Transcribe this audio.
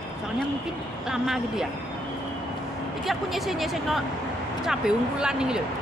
Soalnya mungkin lama gitu ya. Iki aku nyisih-nyisih no cabe ungkulan ini lho.